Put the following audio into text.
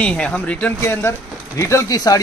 है। हम रिटर्न के अंदर रिटेल की साड़ी।